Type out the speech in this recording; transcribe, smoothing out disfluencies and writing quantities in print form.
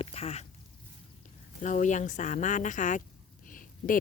ค่ะ เรายังสามารถนะคะ เด็ด